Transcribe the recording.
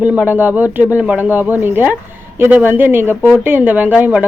மடங்காவோ triple மடங்காவோ நீங்கள் இதை வந்து நீங்கள் போட்டு இந்த வெங்காயம்.